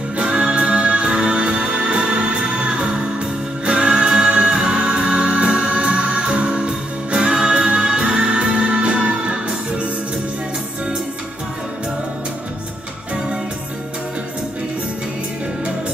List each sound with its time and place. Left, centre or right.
0.2 s music: right